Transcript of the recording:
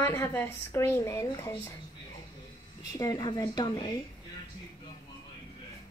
Can't have her screaming because she don't have her dummy.